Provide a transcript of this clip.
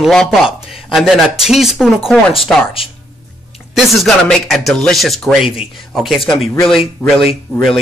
Lump up. And then a teaspoon of cornstarch. This is going to make a delicious gravy. Okay, it's going to be really, really, really